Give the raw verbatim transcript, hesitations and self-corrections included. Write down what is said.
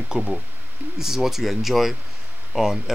Kobo. This is what you enjoy on.